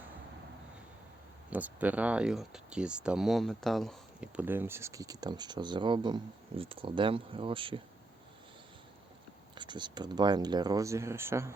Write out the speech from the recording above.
Назбираю, тоді здамо метал і подивимося, скільки там що зробимо, відкладемо гроші. Щось придбаємо для розіграша.